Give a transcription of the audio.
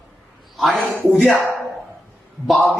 आणि उद्या 22.